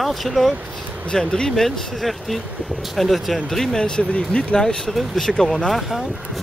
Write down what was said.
Loopt. Er zijn drie mensen, zegt hij. En dat zijn drie mensen die ik niet luisteren, dus ik kan wel nagaan.